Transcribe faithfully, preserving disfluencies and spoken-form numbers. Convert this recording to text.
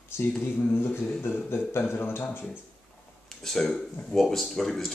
So you could even look at it, the, the benefit on the timesheets. So what was what it was.